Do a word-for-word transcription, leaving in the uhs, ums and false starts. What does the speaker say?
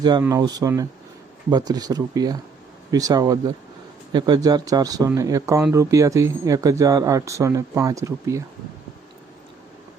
હજાર નવસો ને બત્રીસ રૂપિયા. વિસાવદર એક હજાર ચારસો ને એકાવન રૂપિયાથી એક હજાર આઠસો ને પાંચ રૂપિયા.